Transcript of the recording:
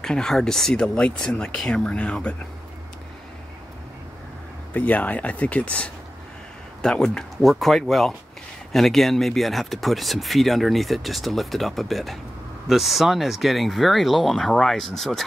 Kind of hard to see the lights in the camera now, but yeah, I think that would work quite well. And again, maybe I'd have to put some feet underneath it just to lift it up a bit. The sun is getting very low on the horizon, so it's